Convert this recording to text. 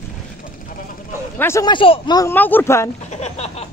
Langsung masuk, mau kurban.